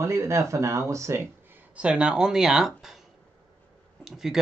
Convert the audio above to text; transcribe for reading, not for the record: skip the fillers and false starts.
I'll leave it there for now, we'll see. So now on the app, if you go